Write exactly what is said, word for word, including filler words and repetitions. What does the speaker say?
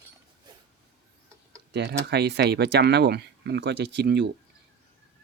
แต่ถ้าใครใส่ประจำนะผม มันก็จะชินอยู่